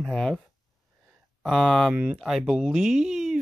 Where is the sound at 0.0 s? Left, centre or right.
Centre.